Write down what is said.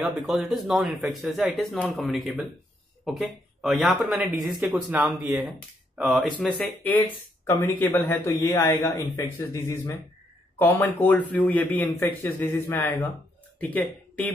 Because it is non infectious या it is non communicable. Okay, यहाँ पर मैंने डिजीज के कुछ नाम दिए हैं, इसमें से एड्स कम्युनिकेबल है तो ये आएगा इन्फेक्शियस डिजीज में। Common cold flu ये भी इन्फेक्शियस डिजीज में आएगा, ठीक है।